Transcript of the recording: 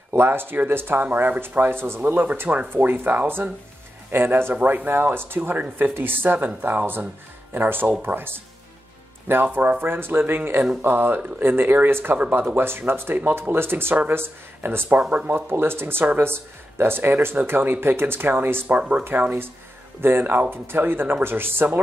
Last year, this time, our average price was a little over $240,000, and as of right now, it's $257,000 in our sold price. Now, for our friends living in the areas covered by the Western Upstate Multiple Listing Service and the Spartanburg Multiple Listing Service, that's Anderson, Oconee, Pickens Counties, Spartanburg counties, then I can tell you the numbers are similar.